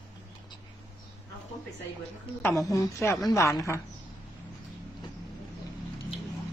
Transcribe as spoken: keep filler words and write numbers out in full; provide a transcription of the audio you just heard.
เอาคนไปใส่เบิดมันคือ ตำบักหุ่งแซ่บมันหวานค่ะ